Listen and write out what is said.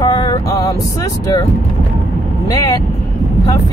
Her sister met her.